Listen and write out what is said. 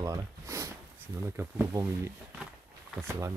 Lá, né? Senão daqui a pouco vão me cancelar.